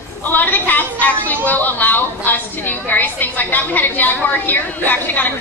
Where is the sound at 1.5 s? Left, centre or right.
Left.